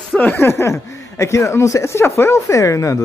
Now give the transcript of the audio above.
É que, eu não sei, você já foi, ô Fernando?